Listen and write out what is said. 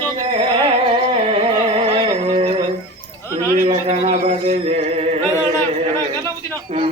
கணபதியே.